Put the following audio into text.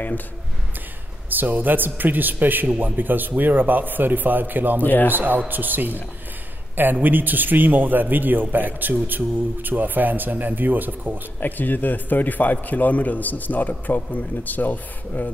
So that's a pretty special one because we're about 35 kilometers out to sea. And we need to stream all that video back to our fans and viewers, of course. Actually, the 35 kilometers is not a problem in itself.